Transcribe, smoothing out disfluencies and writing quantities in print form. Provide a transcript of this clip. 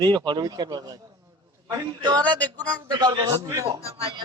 হনো মিক্কা ন যায়। তোরা বেগ্গুনর গল্প।